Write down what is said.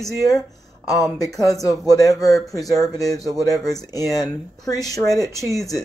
Easier because of whatever preservatives or whatever's in pre-shredded cheese.